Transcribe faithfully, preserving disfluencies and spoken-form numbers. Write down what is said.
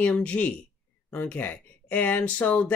M G. Okay, and so